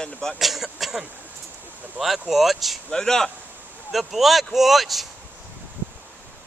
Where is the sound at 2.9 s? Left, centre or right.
Centre.